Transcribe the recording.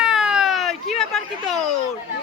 কি ব্যাপার কি তোর?